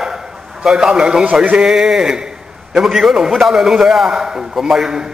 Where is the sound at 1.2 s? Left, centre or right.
Right.